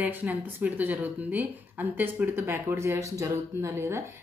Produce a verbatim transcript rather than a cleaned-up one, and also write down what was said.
Reaction ఎంత స్పీడ్తో జరుగుతుంది, అంతే స్పీడ్తో బ్యాక్వర్డ్ రియాక్షన్ జరుగుతుందా లేదా.